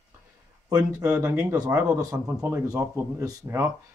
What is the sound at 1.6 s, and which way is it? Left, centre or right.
Speech, right.